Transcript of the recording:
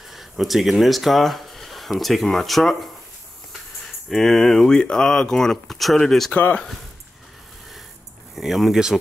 I'm taking this car, I'm taking my truck, and we are going to trailer this car. And I'm gonna get some